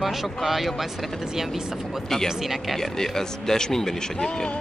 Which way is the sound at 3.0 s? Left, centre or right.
Centre.